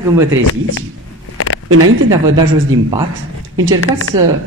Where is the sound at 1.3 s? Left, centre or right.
Left.